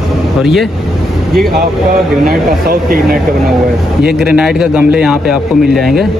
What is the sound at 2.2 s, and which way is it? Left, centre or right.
Speech, right.